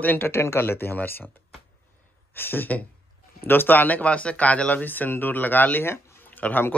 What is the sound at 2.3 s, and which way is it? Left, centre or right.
Speech, centre.